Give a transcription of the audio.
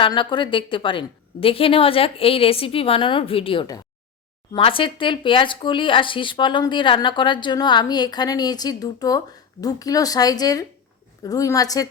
রান্না করে দেখতে পারেন। দেখে নেওয়া যাক এই রেসিপি বানানোর ভিডিওটা। মাছের তেল, পেঁয়াজ কলি আর শীষ পালং দিয়ে রান্না করার জন্য আমি এখানে নিয়েছি দুটো 2 কিলো সাইজের রুই মাছের।